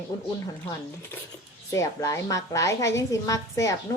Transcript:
อุ่นๆ ฮ้อนๆ แซ่บหลาย มักหลายค่ะ จั่งซี้มักแซ่บ